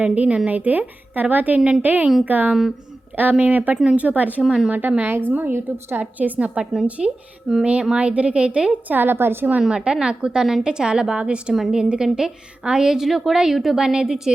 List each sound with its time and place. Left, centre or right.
0.0 s a woman's voice: right
4.4 s a woman's voice: centre
4.7 s a woman's voice: right
5.3 s a woman's voice: right
6.1 s a woman's voice: right
8.9 s a woman's voice: right
9.6 s a woman's voice: centre